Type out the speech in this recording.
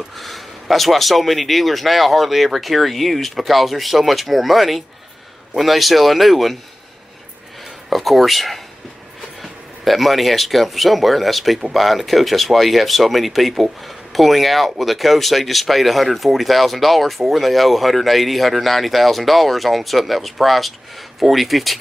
That's why so many dealers now hardly ever carry used, because there's so much more money when they sell a new one. Of course, that money has to come from somewhere, and that's people buying the coach. That's why you have so many people pulling out with a coach they just paid $140,000 for, and they owe $180,000, $190,000 on something that was priced 40, 50